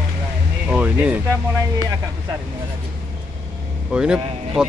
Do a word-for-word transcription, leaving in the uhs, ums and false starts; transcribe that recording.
Nah, ini, Oh, ini. Sudah mulai agak besar ini, Mas Adi. Oh, ini Nah, pot.